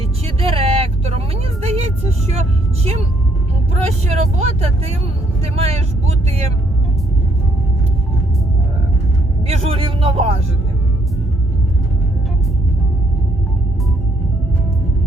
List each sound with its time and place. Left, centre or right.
0.3 s vehicle: right
1.6 s music: right
2.3 s vehicle: right
9.5 s music: right